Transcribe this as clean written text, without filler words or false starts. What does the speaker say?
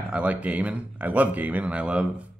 I like gaming. I love gaming, and I love